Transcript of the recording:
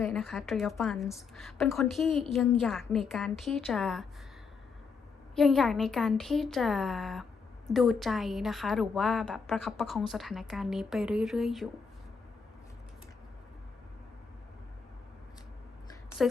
นะคะ Three of Wands เป็นคนที่ยังอยากในการที่จะดูใจนะคะ หรือว่าแบบประคับประคองสถานการณ์นี้ไปเรื่อยๆอยู่ Six